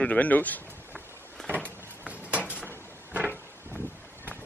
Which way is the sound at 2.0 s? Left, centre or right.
Right.